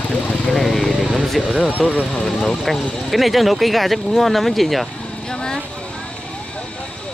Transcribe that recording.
Cái này thì để ngâm rượu rất là tốt luôn, hoặc là nấu canh. Cái này chắc nấu canh gà chắc cũng ngon lắm anh chị nhỉ?